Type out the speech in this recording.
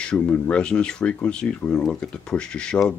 Schumann resonance frequencies. We're going to look at the push to shove.